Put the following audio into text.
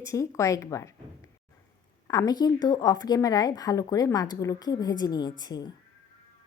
কয়েকবার। আমি কিন্তু অফ ক্যামেরায় ভালো করে মাছগুলোকে ভেজে নিয়েছি।